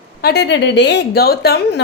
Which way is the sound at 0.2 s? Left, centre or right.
Left.